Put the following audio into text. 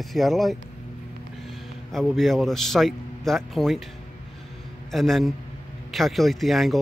Theodolite, I will be able to sight that point and then calculate the angle.